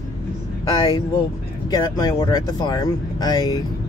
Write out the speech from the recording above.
I will get my order at the farm. I